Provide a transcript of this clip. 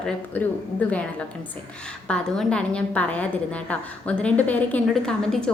ഒരു ഇത് വേണമല്ലോ, കൺസേൺ. അപ്പോൾ അതുകൊണ്ടാണ് ഞാൻ പറയാതിരുന്നത് കേട്ടോ. ഒന്ന് രണ്ട് പേരൊക്കെ എന്നോട് കമൻറ്റ്.